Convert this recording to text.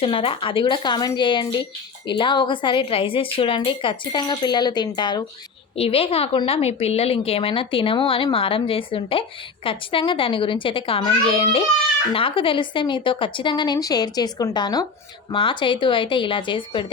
అది కూడా కామెంట్ చేయండి. ఇలా ఒకసారి ట్రై చేసి చూడండి, ఖచ్చితంగా పిల్లలు తింటారు. ఇవే కాకుండా మీ పిల్లలు ఇంకేమైనా తినము అని మారం చేస్తుంటే ఖచ్చితంగా దాని గురించి అయితే కామెంట్ చేయండి. నాకు తెలిస్తే మీతో ఖచ్చితంగా నేను షేర్ చేసుకుంటాను. మా చైతు అయితే ఇలా చేసి పెడితే.